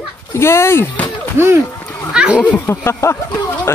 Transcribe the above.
Sige!